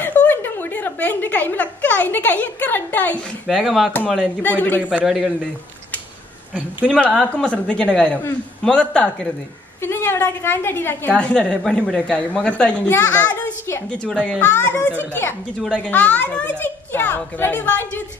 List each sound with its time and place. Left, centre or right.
0.0 s a woman's voice: left
3.4 s speech: centre
4.4 s a child's voice: left
5.0 s speech: centre
6.9 s a woman's voice: centre
9.8 s a woman's voice: left
11.1 s a woman's voice: centre
14.5 s a child's voice: left